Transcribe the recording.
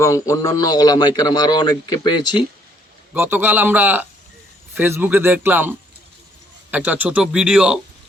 এবং অন্যান্য ওলামায়ে কেরাম আরও অনেককে পেয়েছি। গতকাল আমরা ফেসবুকে দেখলাম একটা ছোট ভিডিও।